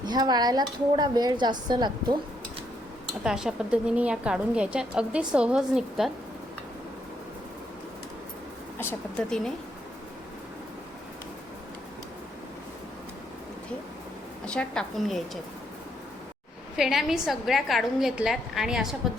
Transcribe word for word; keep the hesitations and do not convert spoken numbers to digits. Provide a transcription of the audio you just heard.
ह्या वाळायला थोडा वेळ जास्त लागतो. आता अशा पद्धतीने या काढून घ्यायच्या, अगदी सहज निघतात अशा पद्धतीने. इथे अशा टाकून घ्यायच्या. फेण्या मी सगळ्या काढून घेतल्यात आणि अशा पद्धतीने.